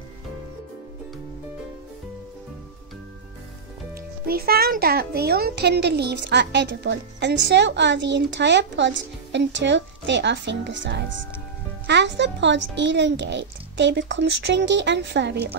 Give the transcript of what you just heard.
We found out the young tender leaves are edible, and so are the entire pods until they are finger-sized. As the pods elongate, they become stringy and furry.